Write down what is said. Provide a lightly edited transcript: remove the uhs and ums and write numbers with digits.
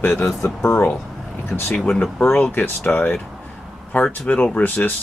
Bit of the burl. You can see when the burl gets dyed, parts of it will resist